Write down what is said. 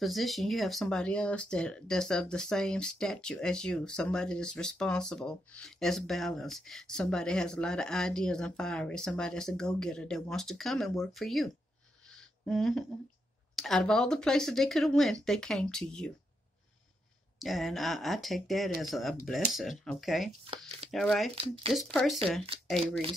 position, you have somebody else that's of the same stature as you, somebody that's responsible, that's balanced, somebody has a lot of ideas and fiery, somebody that's a go-getter that wants to come and work for you. Mm-hmm. Out of all the places they could have went, they came to you. And I take that as a blessing, okay? All right. This person, Aries.